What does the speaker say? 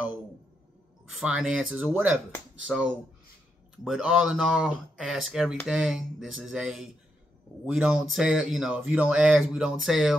Finances or whatever. So, but all in all, ask everything. This is a, we don't tell, you know, if you don't ask, we don't tell.